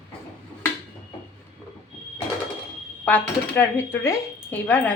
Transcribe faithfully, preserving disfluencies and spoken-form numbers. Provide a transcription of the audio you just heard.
পাত্রটার ভিতরে এবার।